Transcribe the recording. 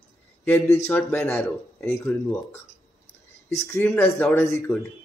He had been shot by an arrow and he couldn't walk. He screamed as loud as he could.